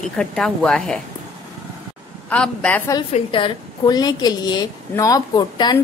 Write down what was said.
इकट्ठा हुआ है। अब बैफल फिल्टर खोलने के लिए नॉब को टर्न।